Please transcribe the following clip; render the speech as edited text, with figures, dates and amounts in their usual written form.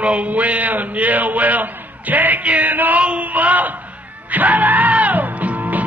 Win, yeah, well, taking over. Come on!